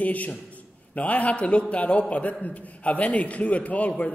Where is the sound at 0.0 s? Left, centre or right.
Left.